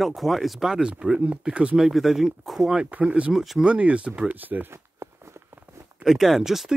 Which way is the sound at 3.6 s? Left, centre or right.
Right.